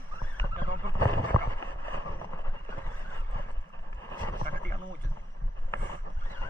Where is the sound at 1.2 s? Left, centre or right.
Centre.